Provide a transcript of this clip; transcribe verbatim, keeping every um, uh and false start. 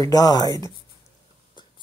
Died.